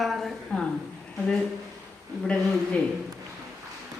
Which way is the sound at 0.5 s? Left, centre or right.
Centre.